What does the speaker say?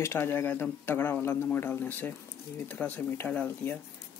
Test आ जाएगा एकदम तगड़ा वाला नमक डालने से। ये भी थोड़ा सा मीठा डाल दिया।